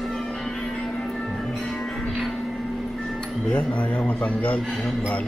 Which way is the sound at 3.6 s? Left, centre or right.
Left.